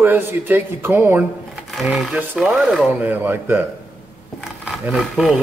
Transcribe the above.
Is you take your corn and you just slide it on there like that, and it pulls.